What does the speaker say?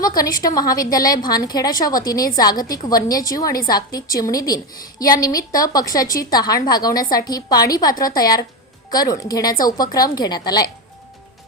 व कनिष्ठ महाविद्यालय भानखेडाच्या वतीने जागतिक वन्यजीव आणि जागतिक चिमणी दिन या निमित्त पक्षाची तहान भागवण्यासाठी पाणी पात्र तयार करून घेण्याचा उपक्रम घेण्यात आलाय.